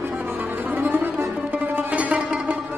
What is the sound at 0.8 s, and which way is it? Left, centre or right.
Music, right.